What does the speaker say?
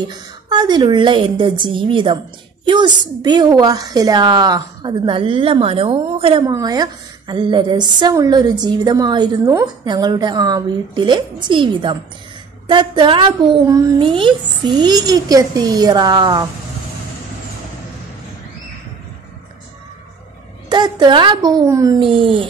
അതിലുള്ള എന്റെ ജീവിതം. യുസ്ബിഹു അഹ്ലാ, അത് നല്ല മനോഹരമായ നല്ല രസമുള്ള ഒരു ജീവിതമായിരുന്നു ഞങ്ങളുടെ ആ വീട്ടിലെ ജീവിതം. തത്അബു ഉമ്മി ഫീ കസീറ. തത്അബു ഉമ്മി,